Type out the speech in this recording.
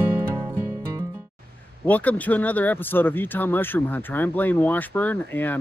Welcome to another episode of Utah Mushroom Hunter. I'm Blaine Washburn, and